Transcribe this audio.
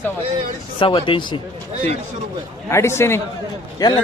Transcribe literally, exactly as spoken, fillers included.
सव्वा तीनशे. ठीक, अडीचशे नाही. यांना.